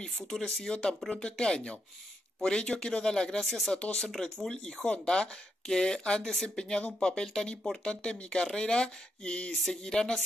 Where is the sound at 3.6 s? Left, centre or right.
Left.